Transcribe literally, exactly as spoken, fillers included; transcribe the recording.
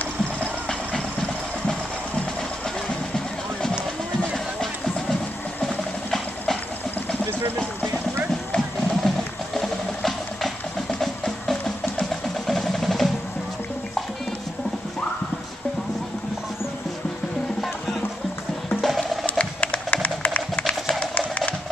Mister and Missus Danforth?